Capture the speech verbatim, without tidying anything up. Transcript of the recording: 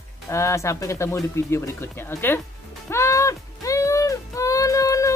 Uh, sampai ketemu di video berikutnya, oke?